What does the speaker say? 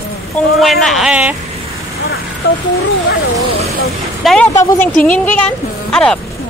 Wong enak eh. Ora tofuru lho. Lah ya tofu sing dingin kuwi kan? Arep.